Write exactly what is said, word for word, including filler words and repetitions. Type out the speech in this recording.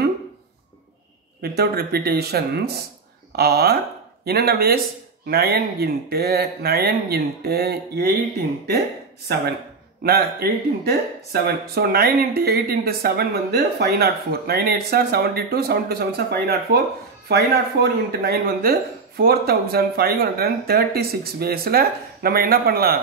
Without repetitions are என்னென்ன ways? Nine into nine into eight into seven. நான் eight into seven. So nine into eight into seven வந்து five nought four. Nine eight are seventy two, seven two seven are five nought four. Five nought four into nine வந்து four thousand five hundred and thirty six வேஸில் நம்ம என்ன பண்ணலாம்?